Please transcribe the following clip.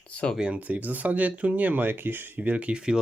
Co więcej, w zasadzie tu nie ma jakiejś wielkiej filozofii.